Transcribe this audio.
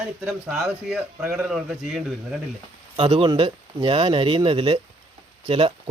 ഞാൻ ഇത്തരം സാഹസിക പ്രകടനങ്ങളൊക്കെ ചെയ്യേണ്ടി വരുന്നത് കണ്ടില്ലേ. അതുകൊണ്ട് ഞാൻ അരിയുന്നതിൽ ചില